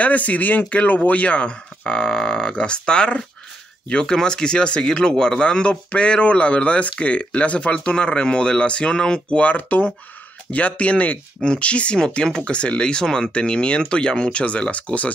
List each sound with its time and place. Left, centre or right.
0.0 s speech: left; by 9.4 s centre
9.4 s speech: left